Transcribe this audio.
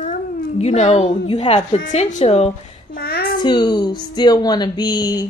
You know, you have potential to still want to be.